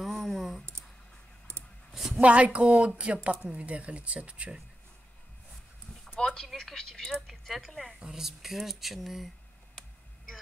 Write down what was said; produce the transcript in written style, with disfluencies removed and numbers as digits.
Ама... Майко, тия пак ми видяха лицето, човек. И какво, ти не искаш ти виждат лицето ли? Разбира, че не.